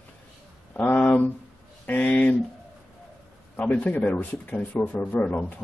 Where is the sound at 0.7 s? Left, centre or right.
Left.